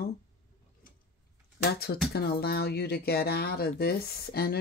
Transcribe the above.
That's what's going to allow you to get out of this energy.